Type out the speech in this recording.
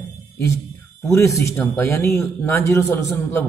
इस पूरे सिस्टम का, यानी non zero solution मतलब।